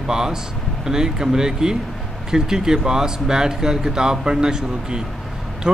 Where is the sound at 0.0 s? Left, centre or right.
Centre.